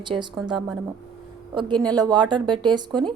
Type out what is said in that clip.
చేసుకుందాం మనము. ఒక గిన్నెలో వాటర్ పెట్టేసుకొని.